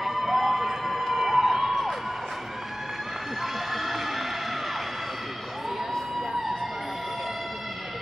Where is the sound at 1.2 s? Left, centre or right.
Centre.